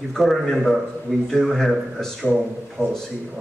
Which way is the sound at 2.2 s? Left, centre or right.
Centre.